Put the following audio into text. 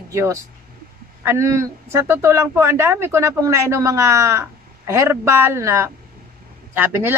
Diyos. Sa totoo lang po, ang dami ko na pong nainom mga herbal na sabi nila.